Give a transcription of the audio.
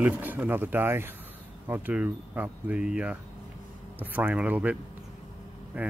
Lived another day. I'll do up the frame a little bit.